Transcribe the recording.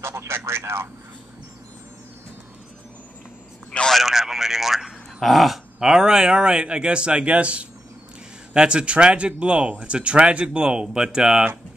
Double check right now. No, I don't have them anymore. Ah, all right. I guess that's a tragic blow. It's a tragic blow, but.